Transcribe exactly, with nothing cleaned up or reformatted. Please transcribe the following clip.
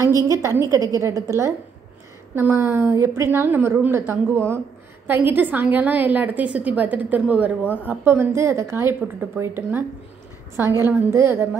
அங்கங்கே தண்ணி கிடைக்கிற இடத்துல நம்ம எப்படினாலும் நம்ம ரூமில் தங்குவோம். தங்கிட்டு சாயங்காலம் எல்லா இடத்தையும் சுற்றி பார்த்துட்டு திரும்ப வருவோம். அப்போ வந்து அதை காய போட்டுட்டு போயிட்டோம்னா சாயங்காலம் வந்து அதை.